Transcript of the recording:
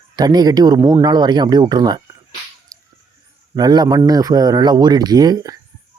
தண்ணியை கட்டி ஒரு 3 நாள் வரைக்கும் அப்படியே விட்டுருந்தேன். நல்லா மண் நல்லா ஊறிடுச்சு.